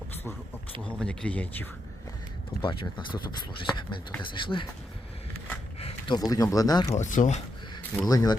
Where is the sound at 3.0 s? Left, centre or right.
Left.